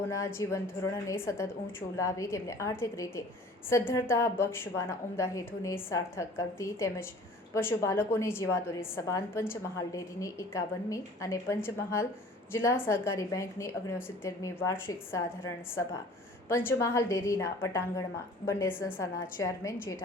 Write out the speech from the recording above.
ના જીવન ધોરણને સતત ઊંચું લાવી તેમને આર્થિક રીતે સદ્ધરતા બક્ષવાના ઉમદા હેતુને સાર્થક કરતી તેમજ પશુપાલકોની જીવાદોરી સમાન પંચમહાલ ડેરીની 51મી અને પંચમહાલ જિલ્લા સહકારી બેંકની 69મી વાર્ષિક સાધારણ સભા પંચમહાલ ડેરીના પટાંગણમાં બંને સંસ્થાના ચેરમેન જેઠા.